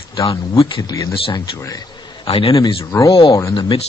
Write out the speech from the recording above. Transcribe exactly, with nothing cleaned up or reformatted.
Done wickedly in the sanctuary. Thine enemies roar in the midst.